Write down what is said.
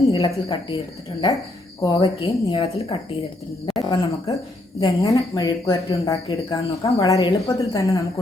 നീളത്തിൽ കട്ട് ചെയ്തെടുത്തിട്ടുണ്ട്. കോവയ്ക്കയും നീളത്തിൽ കട്ട് ചെയ്തെടുത്തിട്ടുണ്ട്. അപ്പം നമുക്ക് ഇതെങ്ങനെ മെഴുക്കുവരട്ടി ഉണ്ടാക്കിയെടുക്കാമെന്ന് നോക്കാം. വളരെ എളുപ്പത്തിൽ തന്നെ നമുക്ക്.